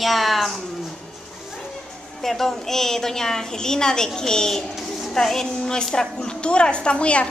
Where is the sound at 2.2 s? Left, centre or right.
Centre; by 7.3 s left.